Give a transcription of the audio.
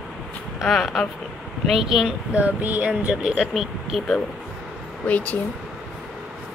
Of making the BMW. Let me keep a wait here.